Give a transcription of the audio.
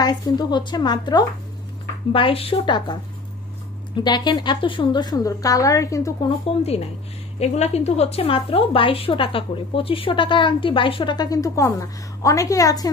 Price কিন্তু হচ্ছে মাত্র 2200 টাকা। দেখেন এত সুন্দর সুন্দর কালারের কিন্তু কোনো কমতি নাই। এগুলা কিন্তু হচ্ছে মাত্র 2200 টাকা করে। 2500 টাকা আংটি 2200 টাকা কিন্তু কম না। অনেকেই আছেন।